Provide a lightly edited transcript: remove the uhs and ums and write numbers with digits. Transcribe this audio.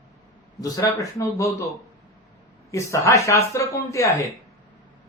दुसरा प्रश्न उद्भवतो की सहा शास्त्र कोणती आहेत?